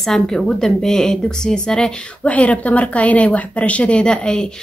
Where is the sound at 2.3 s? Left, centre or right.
Left.